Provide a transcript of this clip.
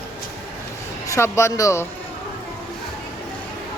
সব বন্ধ।